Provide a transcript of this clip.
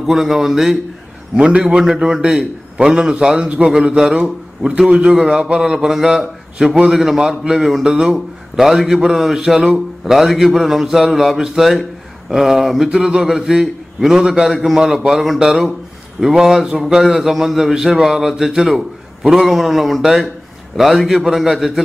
అనుకూలంగా ఉంది. మొండికి పడినటువంటి పనులను సాధించుకోగలుగుతారు. వృత్తి ఉద్యోగ వ్యాపారాల పరంగా చెప్పుకోదగిన మార్పులేవి ఉండదు. రాజకీయపరమైన విషయాలు, రాజకీయపరమైన అంశాలు లాభిస్తాయి. మిత్రులతో కలిసి వినోద కార్యక్రమాల్లో పాల్గొంటారు. వివాహ శుభకార్యాలకు సంబంధించిన విషయ వ్యవహారాల చర్చలు పురోగమనంలో ఉంటాయి. రాజకీయ పరంగా చర్చలు.